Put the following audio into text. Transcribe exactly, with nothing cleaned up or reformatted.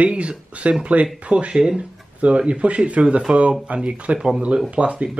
These simply push in, so you push it through the foam and you clip on the little plastic